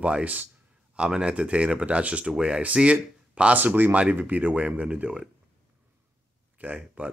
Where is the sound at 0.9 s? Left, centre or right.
Right.